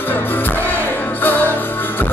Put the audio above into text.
Hands up.